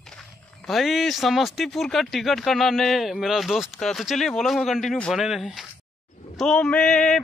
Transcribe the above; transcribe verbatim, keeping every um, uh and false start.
भाई समस्तीपुर का टिकट कटाने मेरा दोस्त का। तो चलिए ब्लॉग में कंटिन्यू बने रहे। तो मैं।